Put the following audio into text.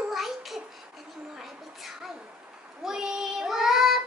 Like it anymore every time. We were.